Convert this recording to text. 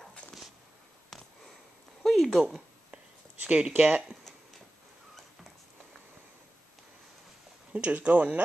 Where you going, scaredy cat? You just going.